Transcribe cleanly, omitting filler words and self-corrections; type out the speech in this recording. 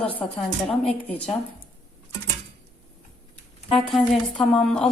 Alırsa tencerem ekleyeceğim. Eğer tencereniz tamamını